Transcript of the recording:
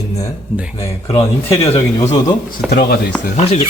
있는 네, 그런 인테리어적인 요소도 들어가져 있어요. 사실.